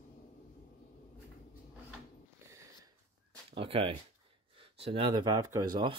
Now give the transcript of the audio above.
Okay, so now the Vapco is off.